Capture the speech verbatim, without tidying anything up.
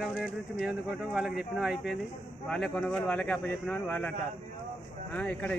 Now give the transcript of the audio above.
Rate నుంచి మేము ఎందుకు కొంటాం, వాళ్ళకి చెప్పినా అయిపోయింది, వాళ్ళే కొనుగోలు వాళ్ళకే అప్పచెప్పినా అని వాళ్ళు అంటారు. ఇక్కడ.